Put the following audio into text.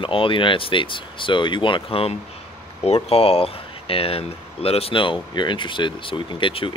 In all the United States. So you want to come or call and let us know you're interested so we can get you.